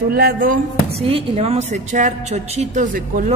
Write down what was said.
Tu lado, ¿sí? Y le vamos a echar chochitos de color.